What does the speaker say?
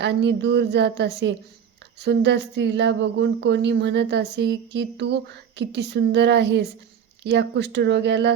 आणि दूर जात असे. सुंदर स्त्रीला बघून कोणी म्हणत असे की तू किती सुंदर आहेस. या कुष्ठरोग्याला.